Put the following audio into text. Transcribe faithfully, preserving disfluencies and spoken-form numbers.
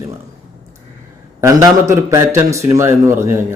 രണ്ടാമത്തെ ഒരു pattern cinema എന്ന് പറഞ്ഞു കഴിഞ്ഞാൽ.